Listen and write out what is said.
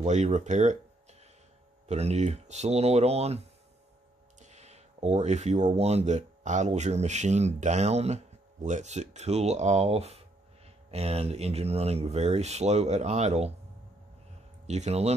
The way you repair it, put a new solenoid on, or if you are one that idles your machine down, lets it cool off, and the engine running very slow at idle, you can eliminate.